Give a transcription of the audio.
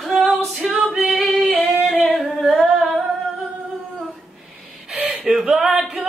Close to being in love. If I could.